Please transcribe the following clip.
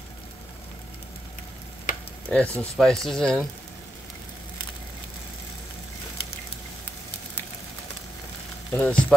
Add some spices in. The